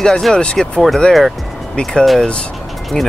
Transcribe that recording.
You guys know to skip forward to there because, you know,